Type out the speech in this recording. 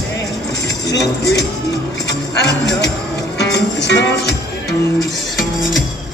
Too pretty, I know it's not.